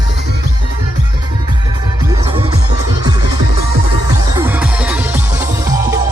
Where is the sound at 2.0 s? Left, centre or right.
Centre.